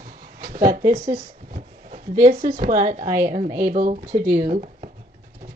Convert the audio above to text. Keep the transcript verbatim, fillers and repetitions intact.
But this is, this is what I am able to do.